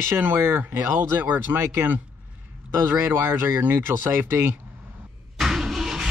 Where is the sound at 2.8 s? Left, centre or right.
Right.